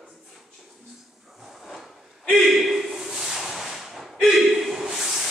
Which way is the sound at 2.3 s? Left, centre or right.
Centre.